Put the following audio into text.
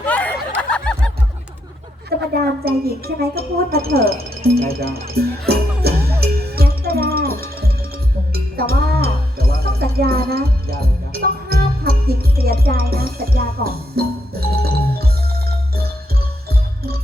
จะมาดามใจหญิงใช่ไหมก็พูดมาเถอะ ใช่จ้า งั้นก็ได้ แต่ว่า แต่ว่า ต้องสัญญานะ ยากเลยจ้า ต้องห้ามทำหญิงเสียใจนะ สัญญาก่อน